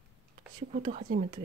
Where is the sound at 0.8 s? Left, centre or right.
Right.